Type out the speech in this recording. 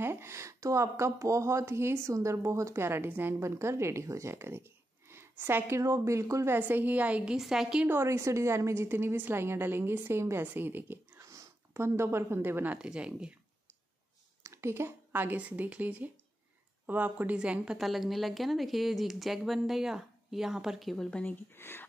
है तो आपका बहुत ही सुंदर बहुत प्यारा डिज़ाइन बनकर रेडी हो जाएगा। देखिए सेकंड रो बिल्कुल वैसे ही आएगी, सेकंड और इस डिज़ाइन में जितनी भी सिलाइयाँ डलेंगी सेम वैसे ही। देखिए फंदों पर फंदे बनाते जाएंगे। ठीक है, आगे से देख लीजिए, अब आपको डिज़ाइन पता लगने लग गया ना। देखिए ये जिग जैग बन रहेगा, यहाँ पर केबल बनेगी।